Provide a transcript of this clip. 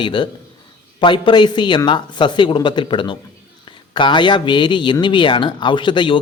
ഇത് പൈപ്പറേസി എന്ന സസ്യകുടുംബത്തിൽപ്പെടുന്നു. കായ, വേര് എന്നിവയാണ്.